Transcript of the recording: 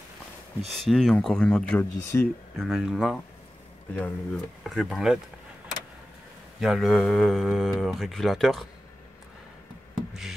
Ici, encore une autre diode ici. Il y en a une là. Il y a le ruban LED. Il y a le régulateur.